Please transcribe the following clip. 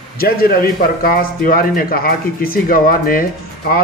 जज रवि प्रकाश तिवारी ने कहा कि किसी गवाह ने